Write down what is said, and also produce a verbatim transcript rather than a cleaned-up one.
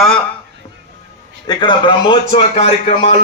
ఇక్కడ బ్రహ్మోత్సవ కార్యక్రమాలు.